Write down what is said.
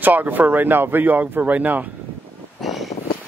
Photographer right now, videographer right now.